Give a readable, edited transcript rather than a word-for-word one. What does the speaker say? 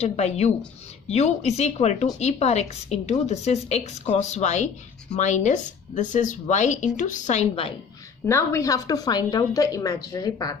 By u. U is equal to e power x into this is x cos y minus this is y into sin y. Now we have to find out the imaginary part.